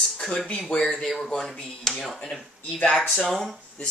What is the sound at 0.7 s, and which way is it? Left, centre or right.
Speech, centre.